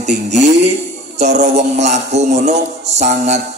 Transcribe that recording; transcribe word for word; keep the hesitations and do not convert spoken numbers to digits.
Tinggi, cara wong mlaku ngono sangat.